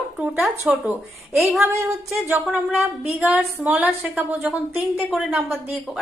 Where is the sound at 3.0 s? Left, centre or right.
Right.